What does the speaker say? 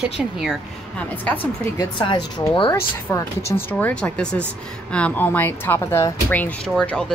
Kitchen here, it's got some pretty good sized drawers for our kitchen storage. Like this is all my top of the range storage. All